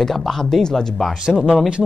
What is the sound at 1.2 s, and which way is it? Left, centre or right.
Speech, right.